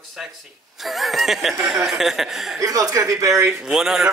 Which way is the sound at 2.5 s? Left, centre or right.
Right.